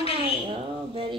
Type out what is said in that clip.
Oh, very